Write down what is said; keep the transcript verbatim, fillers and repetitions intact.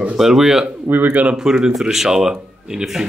Well, we are, we were gonna put it into the shower in a few.